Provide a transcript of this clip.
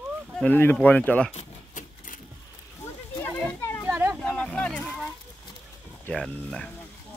နလံနပှီၤန့ၣ်ကၠီလီၤ. ကနၤ.